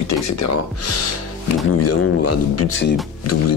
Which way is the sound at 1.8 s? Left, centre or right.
Left.